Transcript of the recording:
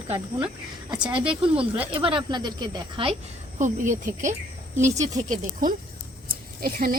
কাটবো না। আচ্ছা দেখুন বন্ধুরা, এবার আপনাদেরকে দেখাই খুব ইয়ে থেকে, নিচে থেকে দেখুন, এখানে।